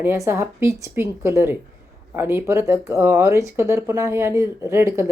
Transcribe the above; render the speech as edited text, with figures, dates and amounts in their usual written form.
आणि असा हा peach pink colour आहे आणि परत ऑरेंज कलर पण आहे आणि रेड कलर.